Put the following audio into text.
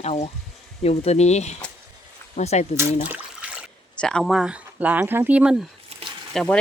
เอาอยู่ตัวนี้ มาใส่ตัวนี้เนาะ จะเอามาล้างทั้งที่มัน ก็บ่